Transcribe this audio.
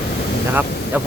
นะครับเดี๋ยว